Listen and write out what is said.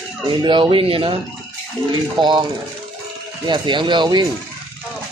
มีเรือวิ่งเนี่ยนะอยู่ริมคลอง เนี่ยเสียงเรือวิ่ง